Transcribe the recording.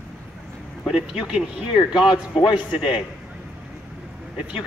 But if you can hear God's voice today, if you